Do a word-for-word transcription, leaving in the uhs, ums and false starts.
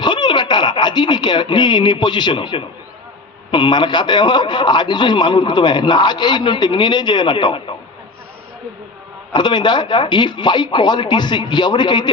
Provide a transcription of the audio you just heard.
పరుగులు పెట్టాలా, అది నీ నీ నీ పొజిషన్. మన కథ ఏమో వాటిని చూసి మన ఉరుకుతామే, నాకే ఇన్ని ఉంటే నేనేం చేయనంటాం. అర్థమైందా? ఈ ఫైవ్ క్వాలిటీస్ ఎవరికైతే.